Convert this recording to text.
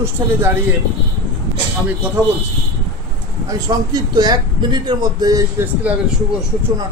অনুষ্ঠানে দাঁড়িয়ে আমি কথা বলছি। আমি সংক্ষিপ্ত 1 মিনিটের মধ্যে এই প্রেস ক্লাবের শুভ সূচনা।